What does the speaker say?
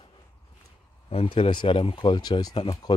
And tell us them culture. It's not no culture.